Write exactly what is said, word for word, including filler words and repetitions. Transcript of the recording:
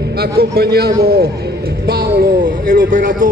Accompagniamo Paolo e l'operatore.